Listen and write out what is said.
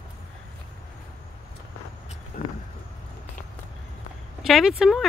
Drive it some more.